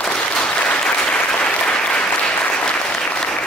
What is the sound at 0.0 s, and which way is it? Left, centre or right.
Applause, left.